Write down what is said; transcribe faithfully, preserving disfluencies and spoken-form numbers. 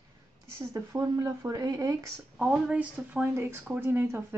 This is the formula for A X. Always to find the x coordinate of